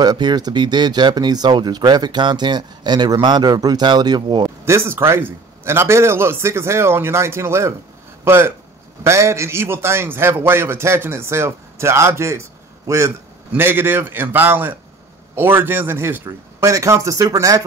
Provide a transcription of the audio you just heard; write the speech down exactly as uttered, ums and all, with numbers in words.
Appears to be dead Japanese soldiers. Graphic content and a reminder of brutality of war. This is crazy. And I bet it'll look sick as hell on your nineteen eleven. But bad and evil things have a way of attaching itself to objects with negative and violent origins and history. When it comes to supernatural